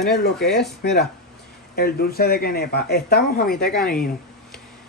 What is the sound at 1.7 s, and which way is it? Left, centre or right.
Speech, left.